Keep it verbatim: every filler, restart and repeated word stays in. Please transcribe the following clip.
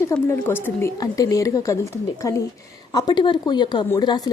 వృశ్చికంలోనికి వస్తుంది, అంటే నేరుగా కదులుతుంది. కానీ అప్పటి వరకు ఈ యొక్క మూడు రాశుల.